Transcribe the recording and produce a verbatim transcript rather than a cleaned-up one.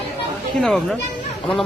কি নাম আপনার? আমার নাম।